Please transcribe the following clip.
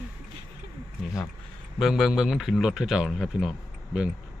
นี่ครับ เบิงเบิงเบิงมันขึ้นรถเขาเจ้านะครับ พี่น้องเบิง